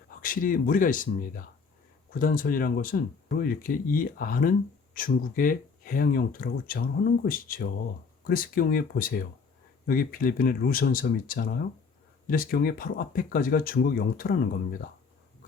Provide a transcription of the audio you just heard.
확실히 무리가 있습니다. 구단선이란 것은 이렇게 이 안은 중국의 해양 영토라고 주장을 하는 것이죠. 그랬을 경우에 보세요. 여기 필리핀의 루손섬 있잖아요. 이랬을 경우에 바로 앞에까지가 중국 영토라는 겁니다.